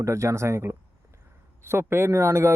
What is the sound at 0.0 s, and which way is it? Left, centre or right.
Speech, right.